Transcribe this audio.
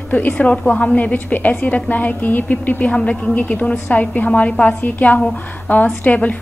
तो इस रॉड को हमने बीच पे ऐसे रखना है कि ये 50 पे हम रखेंगे कि दोनों साइड पे हमारे पास ये क्या हो, स्टेबल।